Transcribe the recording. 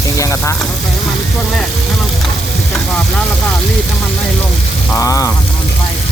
เอียงๆกระทะ เราใส่น้ำมันช่วงแรกให้มันจะกรอบแล้วแล้วก็รีดน้ำมันให้ลง อ๋อ ผ่อนไฟ